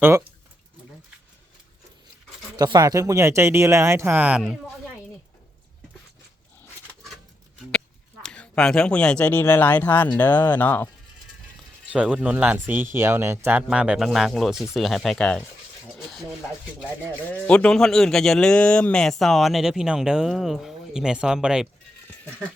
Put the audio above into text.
เออ ก็ฝากถึงผู้ใหญ่ใจดีหลายๆท่าน หม้อใหญ่นี่ ฝากถึงผู้ใหญ่ใจดีหลายๆท่านเด้อเนาะ ช่วยอุดหนุนร้านสีเขียวเนี่ย จัดมาแบบหนักๆโลด สิซื้อให้ไผก็ ให้อุดหนุนหลายสิ่งหลายแนวเด้อ อุดหนุนคนอื่นก็อย่าลืมแม่สอนแหน่เด้อพี่น้องเด้อ อีแม่สอนบ่ได้